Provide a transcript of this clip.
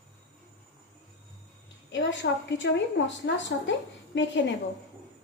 এবার সব কিছু আমি মশলার সাথে মেখে নেব।